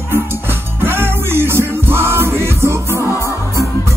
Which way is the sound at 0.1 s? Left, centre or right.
Right.